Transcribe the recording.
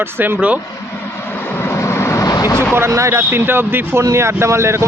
Same bro, কিছু করার নাই, রাত 3টা অবধি ফোন নিয়ে আড্ডা মারলে এরকম।